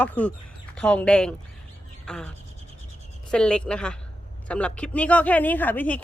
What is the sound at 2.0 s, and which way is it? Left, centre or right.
Bird, centre.